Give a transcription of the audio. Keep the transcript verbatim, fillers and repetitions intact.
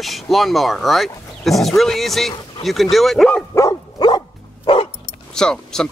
Lawnmower, all right? This is really easy. You can do it. So, some